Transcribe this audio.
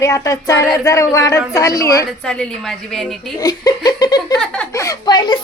आता जरा जरा वाढत चालली आहे. वाढत चाललेली माझी व्हॅनिटी. पहिले.